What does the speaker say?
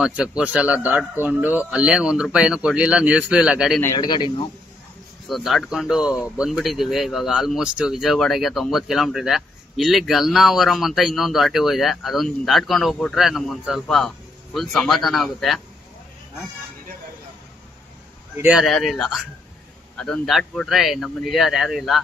Check post ಎಲ್ಲ ದಾಟ್ಕೊಂಡು ಅಲ್ಲೇನು 1 ರೂಪಾಯಿ ಏನು ಕೊಡ್ಲಿಲ್ಲ, ನಿಲ್ಲಿಸ್ಲಿಲ್ಲ ಗಾಡಿನ, ಎರಡು ಗಾಡಿನೂ. ಸೊ ದಾಟ್ಕೊಂಡು ಬಂದ್ಬಿಟ್ಟಿದೀವಿ. ಇವಾಗ ಆಲ್ಮೋಸ್ಟ್ ವಿಜಯವಾಡಗೆ 90 ಕಿಲೋಮೀಟರ್ ಇದೆ. ಇಲ್ಲಿ ಗನ್ನಾವರಂ ಅಂತ ಇನ್ನೊಂದು RTO ಇದೆ, ಅದೊಂದು ದಾಟ್ಕೊಂಡು ಹೋಗ್ಬಿಟ್ರೆ ನಮ್ಗೊಂದ್ ಸ್ವಲ್ಪ ಫುಲ್ ಸಮಾಧಾನ ಆಗುತ್ತೆ. ಹಿಡಿಯೋರು ಯಾರು ಇಲ್ಲ. ಅದೊಂದು ದಾಟ್ಬಿಟ್ರೆ ನಮ್ಮನ್ನ ಹಿಡಿಯೋರು ಯಾರು ಇಲ್ಲ.